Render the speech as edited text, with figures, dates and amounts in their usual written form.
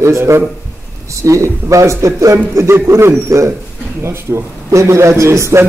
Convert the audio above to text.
Și vă așteptăm cât de curând. Nu știu. Temele acestea.